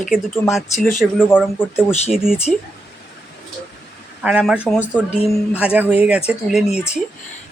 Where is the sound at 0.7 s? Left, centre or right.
Left.